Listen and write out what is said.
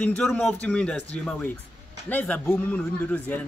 Nditori futi muindustry yemaworks. Naiza Boom munhu kuti ndotoziyana.